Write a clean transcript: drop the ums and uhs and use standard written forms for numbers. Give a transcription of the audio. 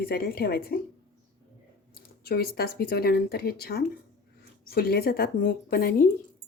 भिजायला ठेवायचं आहे. 24 तास भिजवल्यानंतर हे छान फुलले जातात मूग पण आणि.